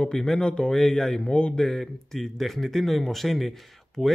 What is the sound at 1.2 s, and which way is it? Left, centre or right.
Speech, left.